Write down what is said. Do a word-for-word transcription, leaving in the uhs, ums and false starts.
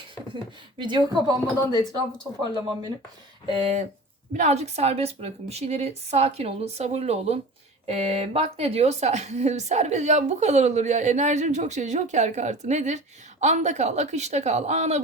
Video kapanmadan da etrafı toparlamam benim. Ee, birazcık serbest bırakın bir şeyleri, sakin olun, sabırlı olun. Ee, bak ne diyor? Ser- serbest ya, bu kadar olur ya. Enerjim çok şey. Joker kartı nedir? Anda kal, akışta kal, ana.